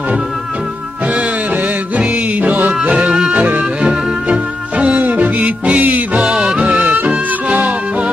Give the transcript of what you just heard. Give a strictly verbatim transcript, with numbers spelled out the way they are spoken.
Peregrino de un querer, fugitivo de tus ojos.